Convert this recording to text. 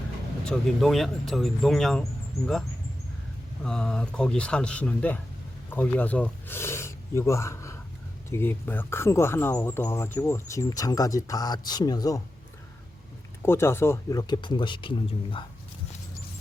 저기 농양인가? 거기 사시는데 거기 가서 이거 저기 뭐야 큰 거 하나 얻어와가지고 지금 장가지 다 치면서 꽂아서 이렇게 분과시키는 중입니다.